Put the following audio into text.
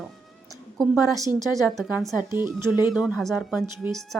Kumbh राशींच्या जातकांसाठी July 2025चा.